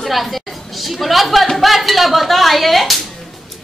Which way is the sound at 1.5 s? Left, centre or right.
Centre.